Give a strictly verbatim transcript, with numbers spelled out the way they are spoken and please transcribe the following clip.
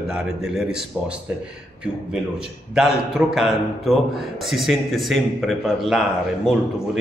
Dare delle risposte più veloci. D'altro canto si sente sempre parlare molto volentieri.